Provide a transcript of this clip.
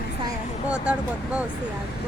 સાયા છે, બહુ તડકો તો બહુ છે આજ.